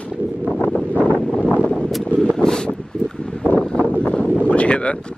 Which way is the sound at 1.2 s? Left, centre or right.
Left.